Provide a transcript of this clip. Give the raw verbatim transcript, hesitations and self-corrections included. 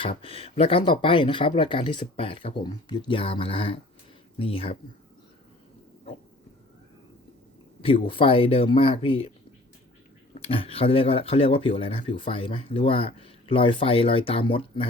ครับรายการต่อไปนะครับ รายการที่ สิบแปด ครับผมยุทธยามาแล้วฮะ นี่ครับ ผิวไฟเดิมมากพี่ อ่ะเขาเรียกว่าเขาเรียกว่าผิวอะไรนะ ผิวไฟไหมหรือว่ารอยไฟรอยตามดนะ